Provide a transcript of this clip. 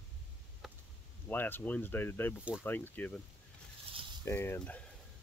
Last Wednesday, the day before Thanksgiving, and